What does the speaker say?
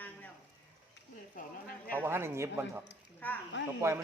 เขาว่าให้หยิบมันเถอะ ค่ะ เขาปล่อยมัน